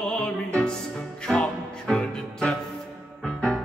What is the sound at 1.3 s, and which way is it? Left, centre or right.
Music, centre.